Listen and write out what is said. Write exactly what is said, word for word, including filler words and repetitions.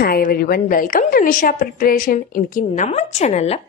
Hi everyone, welcome to Nisha Preparation. இன்னைக்கு நம்ம சேனலில்.